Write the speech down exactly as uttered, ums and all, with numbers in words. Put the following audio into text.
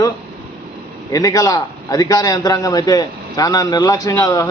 ఎన్నికల అధికార యంత్రాంగం అయితే చాలా నిర్లక్ష్యంగా వ్యవహ.